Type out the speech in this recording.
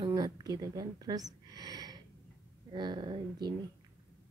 Banget gitu kan. Terus gini.